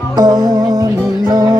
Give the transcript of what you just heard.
On.